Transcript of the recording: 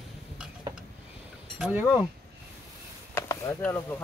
¿No llegó?